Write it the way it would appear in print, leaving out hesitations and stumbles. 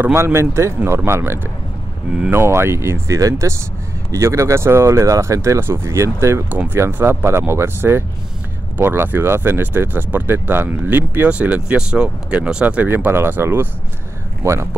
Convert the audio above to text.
Normalmente no hay incidentes y yo creo que eso le da a la gente la suficiente confianza para moverse por la ciudad en este transporte tan limpio, silencioso, que nos hace bien para la salud.